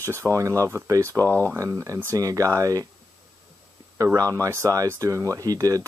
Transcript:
Just falling in love with baseball and seeing a guy around my size doing what he did.